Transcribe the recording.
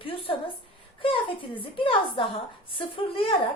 Yapıyorsanız kıyafetinizi biraz daha sıfırlayarak.